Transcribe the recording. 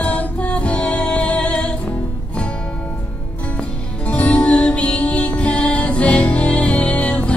浜辺、海風。